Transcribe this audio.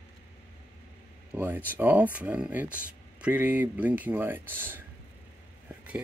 Lights off, and it's pretty blinking lights. Okay.